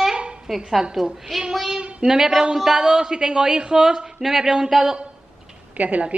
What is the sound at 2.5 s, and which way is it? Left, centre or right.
A woman's voice, centre.